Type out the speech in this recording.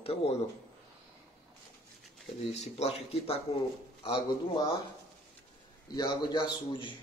Até o óleo. Esse plástico aqui tá com água do mar e água de açude.